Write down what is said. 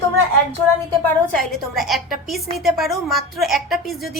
তোমরা এক জোড়া নিতে পারো, চাইলে তোমরা একটা পিস নিতে পারো। মাত্র একটা পিস যদি।